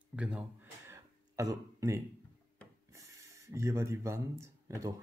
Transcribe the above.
Genau. Also, nee. Hier war die Wand. Ja doch,